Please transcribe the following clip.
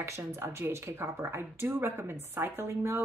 Of GHK copper. I do recommend cycling though.